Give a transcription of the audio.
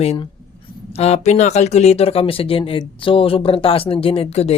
Pinakalculator kami sa Gen Ed. So, sobrang taas ng Gen Ed ko din.